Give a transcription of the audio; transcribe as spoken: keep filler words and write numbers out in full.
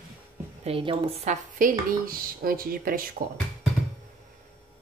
Pra ele almoçar feliz antes de ir pra escola.